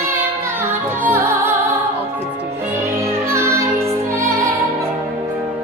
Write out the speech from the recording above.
All kids do this. Here I stand.